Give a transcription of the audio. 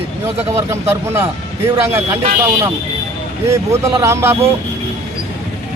నియోజకవర్గం తరఫున తీవ్రంగా ఖండిస్తూ ఉన్నాం. ఈ బూతల రాంబాబు.